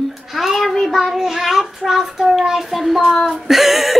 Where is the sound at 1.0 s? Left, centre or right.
Centre.